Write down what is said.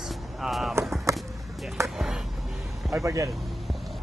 Yeah, hope I get it.